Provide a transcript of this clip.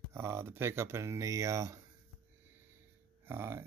The pickup and the